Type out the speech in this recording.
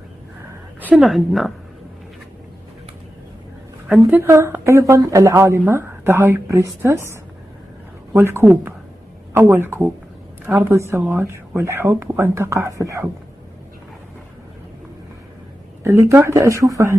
شنو عندنا؟ عندنا أيضا العالمة The High Priestess والكوب، أول كوب، عرض الزواج والحب وأن تقع في الحب. اللي قاعدة أشوفه.